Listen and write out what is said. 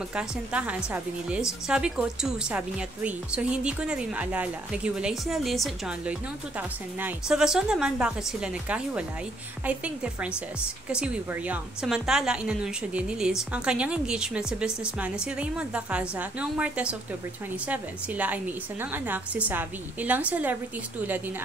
Magkasintahan, sabi ni Liz. Sabi ko 2, sabi niya 3. So hindi ko na rin maalala. Naghiwalay sina Liz at John Lloyd noong 2009. Sa rason naman bakit sila nagkahiwalay, I think differences, kasi we were young. Samantala, inanunsyo din ni Liz ang kanyang engagement sa businessman na si Raymond Racaza noong Martes, October 27. Sila ay may isa ng anak, si Savi. Ilang celebrities tulad ni